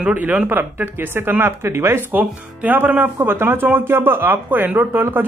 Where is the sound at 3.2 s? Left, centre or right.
Right.